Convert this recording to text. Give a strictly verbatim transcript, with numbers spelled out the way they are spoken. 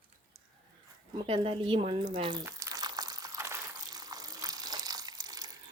നമുക്ക് എന്തായാലും ഈ മണ്ണ് വേണ്ട.